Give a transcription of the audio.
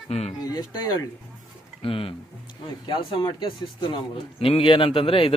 ಎಷ್ಟೇ ಹೇಳಿ. ಕೆಲಸ ಮಾಡ್ಕೆ ಶಿಸ್ತು ನಮ್ಮದು. ನಿಮ್ಗೆ ಏನಂತಂದ್ರೆ.